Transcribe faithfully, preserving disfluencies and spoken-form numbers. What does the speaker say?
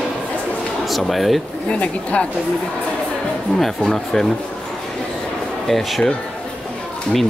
Szabályait. Jönnek itt hátad mögött. El fognak férni. Első, minden.